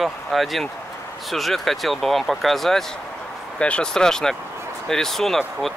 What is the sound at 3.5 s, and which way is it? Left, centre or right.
Speech, centre.